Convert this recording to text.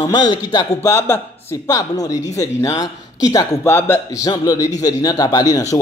Manman l ki ta koupab, se pa Blondedy Ferdinand ki ta koupab, jan Blondedy Ferdinand ta pale nan show.